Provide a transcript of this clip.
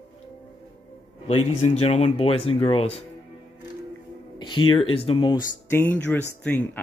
Ladies and gentlemen, boys and girls, here is the most dangerous thing.